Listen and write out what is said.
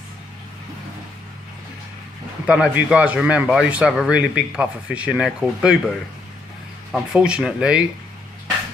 I don't know if you guys remember, I used to have a really big pufferfish in there called Boo Boo. Unfortunately,